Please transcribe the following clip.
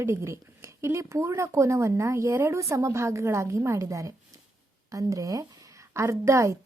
Degree. ಇಲ್ಲಿ ಪೂರ್ಣ ಕೋನವನ್ನು ಎರಡು ಸಮಭಾಗಗಳಾಗಿ ಮಾಡಿದ್ದಾರೆ. ಅಂದರೆ ಅರ್ಧ ಆಯಿತು.